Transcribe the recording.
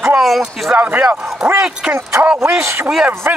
Grown, he's allowed to be out. We can talk, we have video.